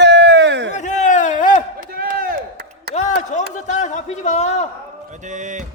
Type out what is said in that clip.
화이팅! 화이팅! 야, 점수 따라 잡히지 마. 화이팅!